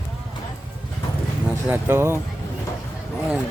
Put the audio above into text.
Na sila to. Oh.